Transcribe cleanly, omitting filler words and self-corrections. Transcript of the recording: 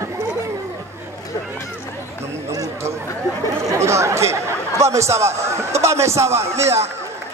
နမူ okay. တဘၣ်မဲာ်စးဘၣ်, တဘၣ်မဲာ်စးဘၣ် မ့ၢ်ဧါ.